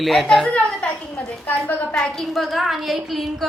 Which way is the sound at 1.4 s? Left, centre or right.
Left.